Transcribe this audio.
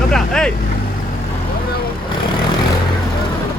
Dobra, ej!